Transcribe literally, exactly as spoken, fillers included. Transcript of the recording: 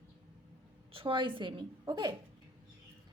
ছয় সেমি। ওকে।